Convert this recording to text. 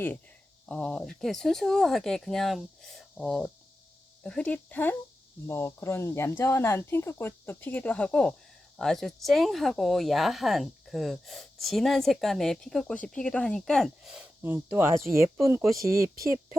이렇게 순수하게 그냥 흐릿한 뭐 그런 얌전한 핑크꽃도 피기도 하고 아주 쨍하고 야한 그 진한 색감의 핑크꽃이 피기도 하니까 또 아주 예쁜 꽃이.